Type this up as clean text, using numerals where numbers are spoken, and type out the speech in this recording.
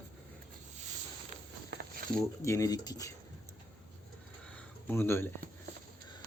Bu yeni diktik. Bunu da öyle.